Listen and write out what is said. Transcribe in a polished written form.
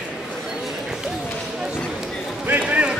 Бий коліно.